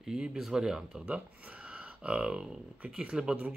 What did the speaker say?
И без вариантов, да. Каких-либо других.